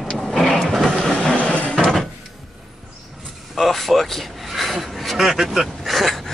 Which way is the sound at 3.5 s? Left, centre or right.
Centre.